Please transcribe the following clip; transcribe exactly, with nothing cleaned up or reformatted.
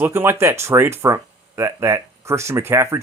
Looking like that trade from that, that Christian McCaffrey.